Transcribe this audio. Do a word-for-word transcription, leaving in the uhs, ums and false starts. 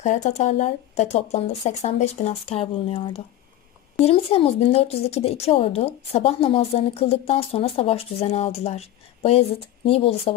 Kara Tatarlar ve toplamda seksen beş bin asker bulunuyordu. yirmi Temmuz bin dört yüz ikide iki ordu sabah namazlarını kıldıktan sonra savaş düzeni aldılar. Bayezid, Niğbolu Savaşı